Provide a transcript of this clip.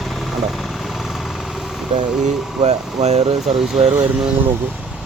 കണ്ടോ, ഇപ്പോൾ ഈ വയറ്, സർവീസ് വയറ് വരുന്നത് നിങ്ങൾ നോക്കൂ.